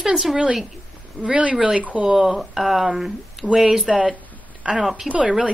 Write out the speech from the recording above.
Been some really, really, really cool ways that, I don't know, people are really